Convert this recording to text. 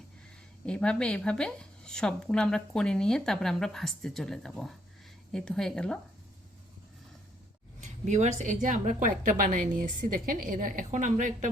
এভাবে এভাবে সবগুলো আমরা করে নিয়ে তারপরে আমরা ভাজতে চলে যাব। এই তো হয়ে গেল। ভিউয়ার্স, এই যে আমরা কয়েকটা বানায় নিয়ে এসেছি, দেখেন এরা এখন আমরা একটা